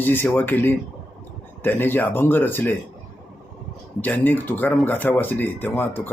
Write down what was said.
जी सेवा केली, त्याने जे अभंग रचले, ज्यांनी तुकाराम गाथा वाचली तेव्हा तुका.